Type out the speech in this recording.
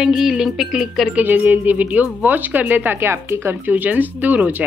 Link पे click करके जल्दी जल्दी वीडियो वॉच कर ले ताकि आपकी कंफ्यूजन दूर हो जाए।